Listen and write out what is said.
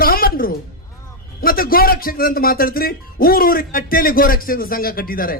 ಬ್ರಾಹ್ಮಣರು. ಮತ್ತೆ ಗೋರಕ್ಷಕರು ಅಂತ ಮಾತಾಡ್ತೀರಿ. ಊರೂರಿಗೆ ಅಟ್ಟೆಯಲ್ಲಿ ಗೋರಕ್ಷಕರ ಸಂಘ ಕಟ್ಟಿದ್ದಾರೆ.